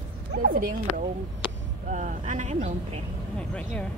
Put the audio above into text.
ដូចស្តៀងម្រងអាហ្នឹងឯងម្រងព្រះ Right here.